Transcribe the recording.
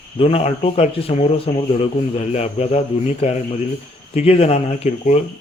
दोन अल्टो कारची समोरासमोर धडकून झालेल्या अपघातात दोन्ही कारमधील तिघे जणांना किरकोळ.